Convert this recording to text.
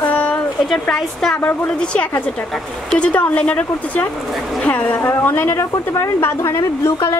এটার প্রাইসটা আবার বলে দিচ্ছি 1000 টাকা। কেউ যদি অনলাইন অর্ডার করতে চায়, হ্যাঁ অনলাইন অর্ডার করতে পারবেন। বা ধরেন আমি ব্লু কালার।